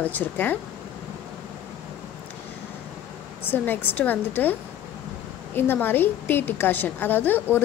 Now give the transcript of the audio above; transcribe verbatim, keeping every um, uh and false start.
வச்சுருக்கேன். So next வந்துட்டு இந்த மாதிரி டீ டிகாஷன், அதாவது ஒரு